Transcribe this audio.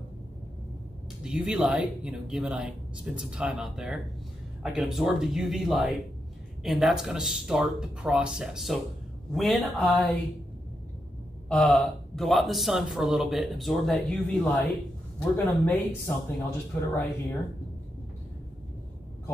The UV light, you know, given I spend some time out there, I can absorb the UV light, and that's going to start the process. So when I go out in the sun for a little bit and absorb that UV light, we're going to make something, I'll just put it right here,